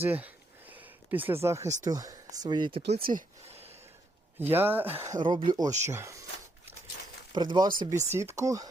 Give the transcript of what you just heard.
Після захисту своєї теплиці я роблю ось що. Придбав собі сітку.